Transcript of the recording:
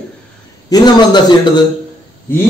ഇനി നമ്മൾ എന്താ ചെയ്യേണ്ടത്? ഈ